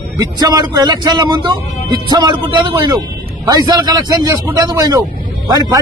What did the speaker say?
బిచ్చమడుకు ఎలక్షన్ల ముందు బిచ్చం అడుకుంటేందుకు పోయినావు, పైసలు కలెక్షన్ చేసుకుంటేందుకు పోయినావు. మరి.